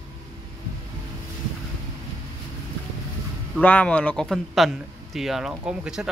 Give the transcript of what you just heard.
Loa mà nó có phân tần thì nó có một cái chất.